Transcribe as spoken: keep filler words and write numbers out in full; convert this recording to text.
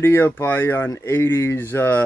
Video probably on eighties uh,